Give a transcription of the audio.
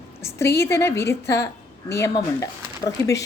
സ്ത്രീധന വിരുദ്ധ നിയമമുണ്ട്, പ്രൊഹിബിഷൻ.